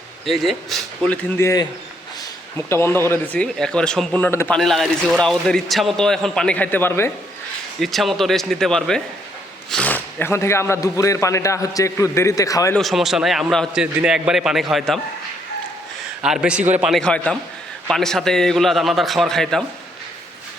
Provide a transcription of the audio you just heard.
এই যে পলিথিন দিয়ে মুখটা বন্ধ করে দিছি, একেবারে সম্পূর্ণটাতে পানি লাগাই দিছি। ওরা ওদের ইচ্ছা মতো এখন পানি খাইতে পারবে, ইচ্ছা মতো রেস্ট নিতে পারবে। এখন থেকে আমরা দুপুরের পানিটা হচ্ছে একটু দেরিতে খাওয়াইলেও সমস্যা নাই। আমরা হচ্ছে দিনে একবারে পানি খাওয়াইতাম, আর বেশি করে পানি খাওয়াইতাম, পানির সাথে এগুলা দানাদার খাবার খাইতাম।